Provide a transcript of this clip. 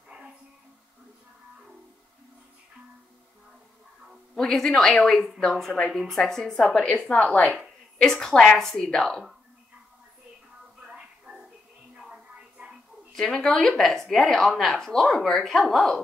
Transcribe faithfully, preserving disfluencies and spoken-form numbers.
Well, because you know A O A is known for like being sexy and stuff, but it's not like, it's classy though. Jimin, girl, you best get it on that floor work. Hello.